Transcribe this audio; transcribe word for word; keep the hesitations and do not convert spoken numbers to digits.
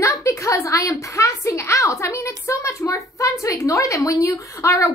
Not because I am passing out. I mean, it's so much more fun to ignore them when you are